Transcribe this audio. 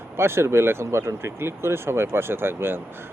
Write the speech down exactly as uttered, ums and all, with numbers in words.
পাশের bell icon বাটনটি click করে সবাই পাশে থাকবেন।